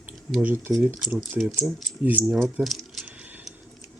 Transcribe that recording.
Можете відкрутити і зняти.